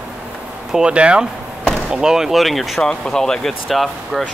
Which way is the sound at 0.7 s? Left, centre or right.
Centre.